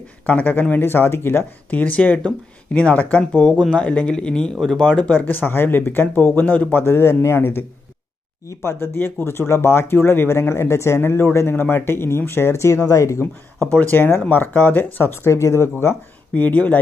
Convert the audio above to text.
കണക്കാക്കാൻ വേണ്ടി സാധിക്കില്ല. തീർച്ചയായിട്ടും ഇനി നടക്കാൻ പോകുന്ന അല്ലെങ്കിൽ ഇനി ഒരുപാട് പേർക്ക് സഹായം ലഭിക്കാൻ പോകുന്ന ഒരു പദ്ധതി തന്നെയാണിത്. ഈ പദ്ധതിയെക്കുറിച്ചുള്ള ബാക്കിയുള്ള വിവരങ്ങൾ എൻ്റെ ചാനലിലൂടെ നിങ്ങളുമായിട്ട് ഇനിയും ഷെയർ ചെയ്യുന്നതായിരിക്കും. അപ്പോൾ ചാനൽ മറക്കാതെ സബ്സ്ക്രൈബ് ചെയ്ത് വെക്കുക. വീഡിയോ.